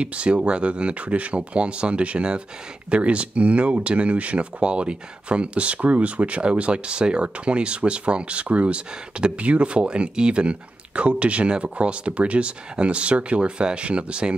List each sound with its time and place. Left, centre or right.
0.0 s speech: right